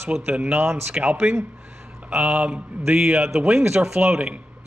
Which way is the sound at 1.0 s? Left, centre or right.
Right.